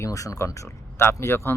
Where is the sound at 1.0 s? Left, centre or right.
Left.